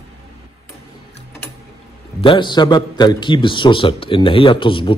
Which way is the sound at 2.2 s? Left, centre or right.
Centre.